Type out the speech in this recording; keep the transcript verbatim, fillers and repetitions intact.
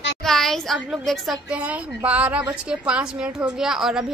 Guys आप लोग देख सकते हैं बारह बज के पाँच मिनट हो गया और अभी।